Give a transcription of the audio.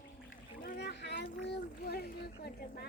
হাড়গুলো পরিষ্কার করতে।